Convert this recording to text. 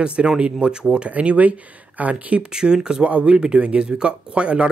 They don't need much water anyway. And keep tuned, because what I will be doing is we've got quite a lot